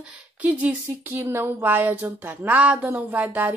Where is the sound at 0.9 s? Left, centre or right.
Right.